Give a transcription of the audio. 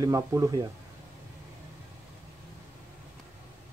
50 ya.